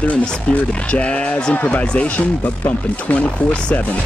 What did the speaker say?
In the spirit of jazz improvisation, but bumping 24/7.